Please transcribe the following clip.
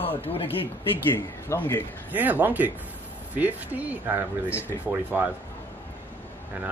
Oh, doing a gig, big gig, long gig. Yeah, long gig. 50? Realistically 45. And